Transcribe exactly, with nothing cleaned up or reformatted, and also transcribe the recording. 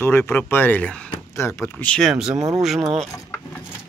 Который пропарили. Так, подключаем замороженного.